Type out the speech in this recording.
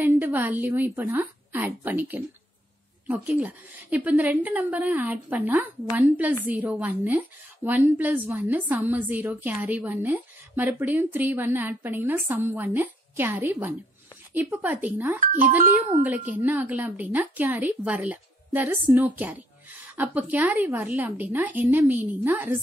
ரெண்டு வேல்யூவும் இப்போ நான் ஆட் பண்ணிக்கணும். ஓகேங்களா? இப்போ இந்த ரெண்டு நம்பரை ஆட் பண்ணா 1 + 0 1, 1 + 1 சம் 0 கேரி 1, மறுபடியும் 3 1 ஆட் பண்ணீங்கன்னா சம் 1 கேரி 1. இப்போ பாத்தீங்கன்னா இதுலயும் உங்களுக்கு என்ன ஆகல அப்படின்னா கேரி வரல. There is no carry. அப்போ கேரி வரல அப்படின்னா என்ன மீனிங்னா